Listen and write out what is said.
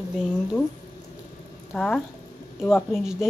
Vendo, tá? Eu aprendi desde